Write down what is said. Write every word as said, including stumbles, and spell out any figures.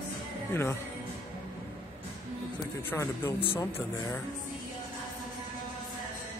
You know, looks like they're trying to build something there.